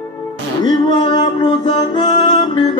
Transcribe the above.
Ibu agha m n'ụzọ aṅa.